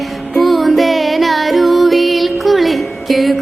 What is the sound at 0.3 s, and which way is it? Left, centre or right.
Music, centre.